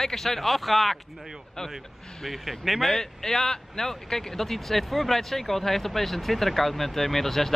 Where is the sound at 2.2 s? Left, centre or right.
Centre.